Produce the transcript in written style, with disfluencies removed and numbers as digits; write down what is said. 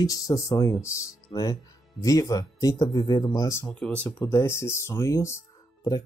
Seus sonhos, né? Viva, tenta viver o máximo que você puder esses sonhos para